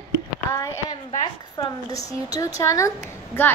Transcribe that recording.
I am back from this YouTube channel. Guys.